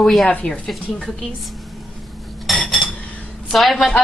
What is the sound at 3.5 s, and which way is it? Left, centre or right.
Speech, centre.